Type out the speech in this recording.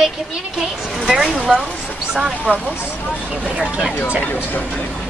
They communicate in very low subsonic rumbles human ear can't detect.